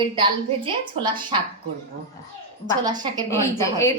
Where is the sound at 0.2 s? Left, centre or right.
Centre.